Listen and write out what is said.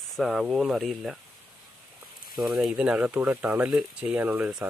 ആവുമോന്നറിയില്ല. എന്ന് പറഞ്ഞാൽ ഇതിനകത്തൂടെ ടണൽ ചെയ്യാനുള്ളൊരു